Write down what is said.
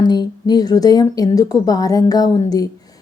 నీ హృదయం ఎందుకు భారంగా ఉంది?